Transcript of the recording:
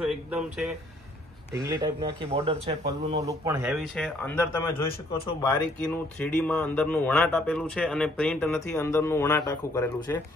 એકદમ છે ઢીંગલી ટાઈપની આખી બોર્ડર છે. પલ્લુનો લુક પણ હેવી છે. અંદર તમે જોઈ શકો છો, બારીકીનું 3Dમાં અંદરનું વણાટ આપેલું છે અને પ્રિન્ટ નથી, અંદરનું વણાટ આખું કરેલું છે.